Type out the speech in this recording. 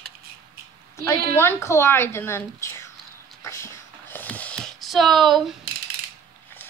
Yeah. Like one collides and then. So.